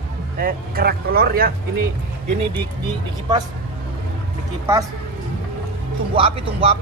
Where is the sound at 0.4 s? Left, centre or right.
Right.